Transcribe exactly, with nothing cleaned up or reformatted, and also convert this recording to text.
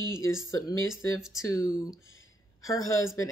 Is submissive to her husband.